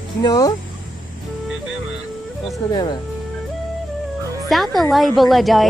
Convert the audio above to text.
किन हो? कसको बिहामा? Sathalai.